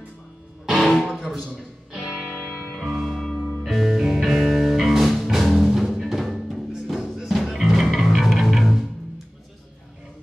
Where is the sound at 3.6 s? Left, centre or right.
Centre.